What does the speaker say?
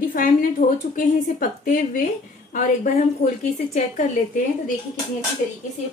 5 minute हो चुके हैं इसे पकते हुए और एक बार हम खोल के इसे चेक कर लेते हैं। तो देखिए कितनी अच्छी तरीके से ये